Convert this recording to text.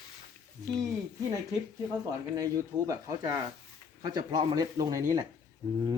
ที่ในคลิปที่เขาสอนกันใน YouTube แบบเขาจะเพาะเมล็ดลงในนี้แหละ อืม